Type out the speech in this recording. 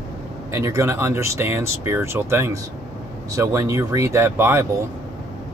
And you're going to understand spiritual things. So when you read that Bible,